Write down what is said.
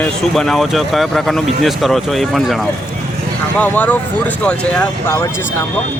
શું બનાવો છો, કયા પ્રકારનો બિઝનેસ કરો છો એ પણ જણાવો. આમાં અમારો ફૂડ સ્ટોલ છે આ બાવર્ચીસ નામનો.